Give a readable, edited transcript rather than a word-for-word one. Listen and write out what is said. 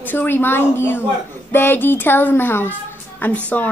To remind you, VeggieTales in the house. I'm sorry.